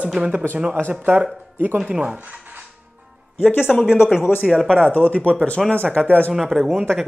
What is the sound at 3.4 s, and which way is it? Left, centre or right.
Speech, left.